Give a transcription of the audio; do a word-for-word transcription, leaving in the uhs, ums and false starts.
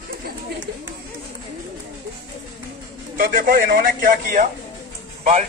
तो देखो इन्होंने क्या किया, बाल्टी।